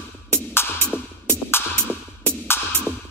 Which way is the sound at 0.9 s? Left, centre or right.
Left.